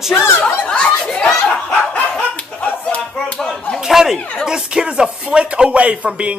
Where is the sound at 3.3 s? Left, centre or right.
Centre.